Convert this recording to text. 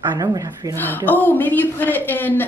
I know I'm gonna have to figure out how to do it. Oh, maybe you put it in.